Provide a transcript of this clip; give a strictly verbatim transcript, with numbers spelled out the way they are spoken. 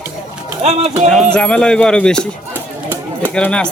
এখন ঝামেলা হইব আরো বেশি, এই কারণে।